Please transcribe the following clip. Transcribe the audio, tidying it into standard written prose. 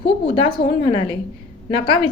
खूप उदास होऊन म्हणाले, नका.